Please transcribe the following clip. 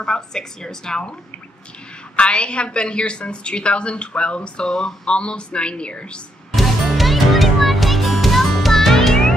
About 6 years now. I have been here since 2012, so almost 9 years. Does anybody want to make a fire?